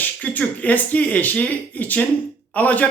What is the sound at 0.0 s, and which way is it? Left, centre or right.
Speech, left.